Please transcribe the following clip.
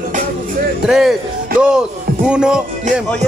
3, 2, 1, tiempo.